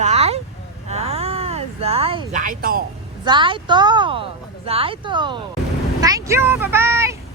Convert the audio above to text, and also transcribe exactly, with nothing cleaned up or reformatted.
Zai? Ah, Zai. Zai to. Zai to. Zai to. Thank you. Bye bye.